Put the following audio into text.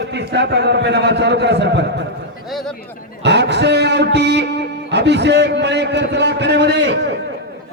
7,000 रुपये नामा चालू करा सरपंच. अक्षय आवटी, अभिषेक मळेकर, चला कडेमध्ये.